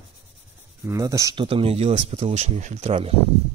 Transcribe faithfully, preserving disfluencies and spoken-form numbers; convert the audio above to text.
Надо что-то мне делать с потолочными фильтрами.